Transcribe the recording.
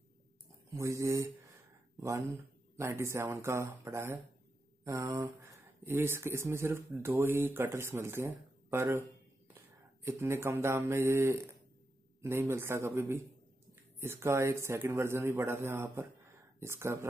मुझे 197 का पड़ा है। ये इसमें सिर्फ दो ही कटर्स मिलते हैं, पर इतने कम दाम में ये नहीं मिलता कभी भी। इसका एक सेकंड वर्जन भी पड़ा था यहाँ पर, इसका।